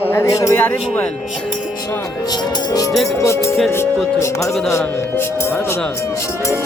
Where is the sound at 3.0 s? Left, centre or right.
Left.